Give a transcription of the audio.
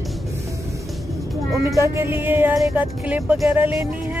उमिका के लिए यार एक आध क्लिप वगैरह लेनी है।